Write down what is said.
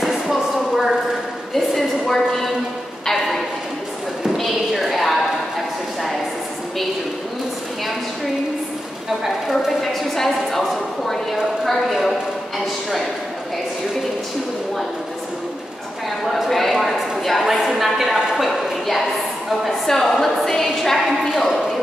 This is supposed to work. This is working everything. This is a major ab exercise. This is major glutes, hamstrings. Okay. Perfect exercise. It's also cardio and strength. Okay, so you're getting 2 in 1 with this movement. Okay, I love 2 in 1 because I like to knock it out quickly. Yes. Okay. So let's say track and field. They